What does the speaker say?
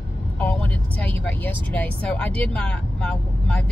Oh, I wanted to tell you about yesterday. So I did my